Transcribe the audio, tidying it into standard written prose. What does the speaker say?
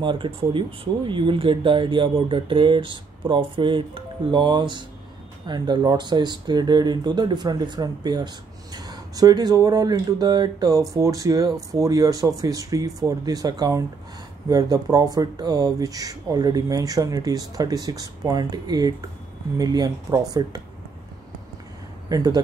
Market for you, so you will get the idea about the trades, profit, loss, and the lot size traded into the different, different pairs. So it is overall into that 4 years of history for this account, where the profit, which already mentioned, it is 36.8 million profit into the